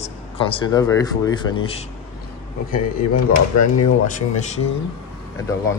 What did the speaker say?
Considered very fully furnished. Okay, even got a brand new washing machine at the laundry.